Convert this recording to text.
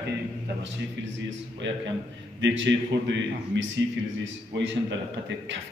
تبرچه فلزی است و یک هم دیگچه خرد میسی فلزی است و ایش هم در حقیقت یک.